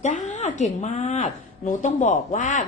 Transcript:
จ้าเก่งมาก หนูต้องบอกว่า